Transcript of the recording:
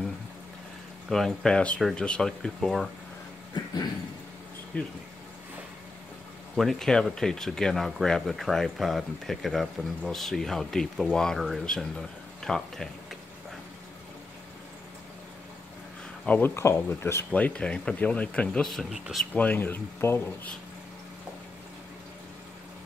Going faster, just like before. Excuse me. When it cavitates again, I'll grab the tripod and pick it up, and we'll see how deep the water is in the top tank. I would call the display tank, but the only thing this thing's displaying is bubbles.